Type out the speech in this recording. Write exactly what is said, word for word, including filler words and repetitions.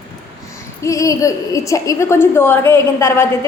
ఇవి కొంచెం దూరగా వేగిన తర్వాత అయితే.